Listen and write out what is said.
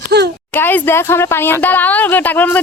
Guys দেখো আমরা পানি আনতে, আর আমার টাকার মধ্যে।